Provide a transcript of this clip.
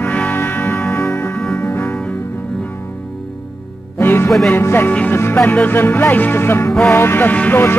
They use women in sexy suspenders and lace to support the slaughter.